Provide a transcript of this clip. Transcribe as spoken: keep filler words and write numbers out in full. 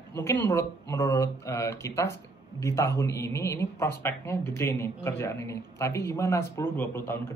Mungkin menurut menurut uh, kita di tahun ini ini prospeknya gede nih pekerjaan ini. Tapi gimana sepuluh dua puluh tahun ke